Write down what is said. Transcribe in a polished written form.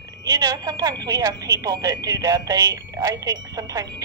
You know, sometimes we have people that do that. I think sometimes